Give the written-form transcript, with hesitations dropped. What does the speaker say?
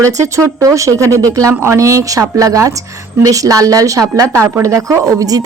করেছে ছোট্ট, সেখানে দেখলাম অনেক শাপলা গাছ, বেশ লাল লাল শাপলা। তারপরে দেখো অভিজিৎ।